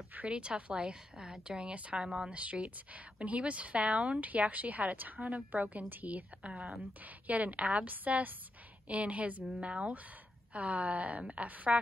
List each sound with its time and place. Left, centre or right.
0.3 s a woman's voice: right
2.3 s a woman's voice: right